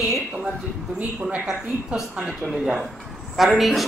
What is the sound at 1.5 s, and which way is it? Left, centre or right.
Speech, centre.